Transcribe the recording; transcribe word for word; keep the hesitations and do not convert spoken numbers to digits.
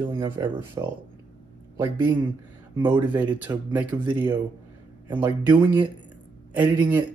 Feeling I've ever felt. Like being motivated to make a video and like doing it, editing it.